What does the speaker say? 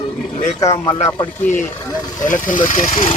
లేక మళ్ళీ అప్పటికి ఎలక్షన్లు వచ్చేసి.